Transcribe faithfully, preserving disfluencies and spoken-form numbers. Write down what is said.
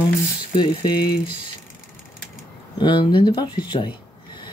Security face, and then the battery's dry.